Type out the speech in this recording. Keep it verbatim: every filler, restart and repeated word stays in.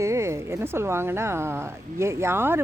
என்ன சொல்லுவாங்கன்னா, யார்.